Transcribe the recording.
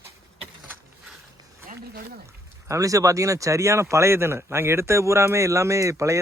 ஃபேமிலிஸை பார்த்தீங்கன்னா சரியான பழைய தானே. நாங்கள் எடுத்தது பூராமே எல்லாமே பழைய.